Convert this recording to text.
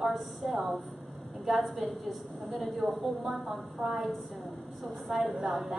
Ourselves. And God's been just, I'm going to do a whole month on pride soon. I'm so excited about that.